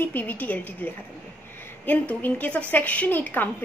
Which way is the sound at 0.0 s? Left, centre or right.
Left.